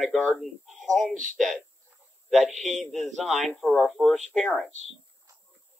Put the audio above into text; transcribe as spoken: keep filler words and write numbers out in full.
A garden homestead that he designed for our first parents.